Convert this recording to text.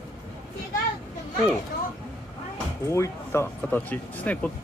こういった形ですね。こっ